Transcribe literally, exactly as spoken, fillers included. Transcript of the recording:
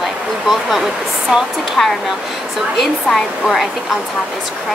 Like, we both went with the salted caramel. So inside, or I think on top, is crushed.